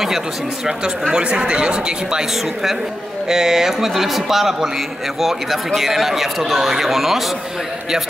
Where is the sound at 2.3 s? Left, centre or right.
Centre.